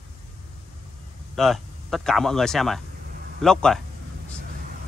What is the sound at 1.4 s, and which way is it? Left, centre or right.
Speech, centre.